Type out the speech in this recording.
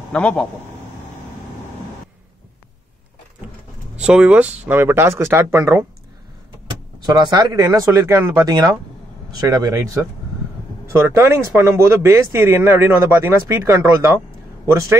நம்ம பார்ப்போம். So viewers, நம்ம இப்போ டாஸ்க்கு ஸ்டார்ட் பண்ணுறோம். ஸோ நான் சார்கிட்ட என்ன சொல்லியிருக்கேன்னு பார்த்தீங்கன்னா, ஸ்ட்ரைட்டாக போய் right sir. So ஒரு டேர்னிங்ஸ் பண்ணும்போது பேஸ் தியரி என்ன அப்படின்னு வந்து பார்த்தீங்கன்னா ஸ்பீட் கண்ட்ரோல் தான். ஒரு ஸ்ட்ரெயிட்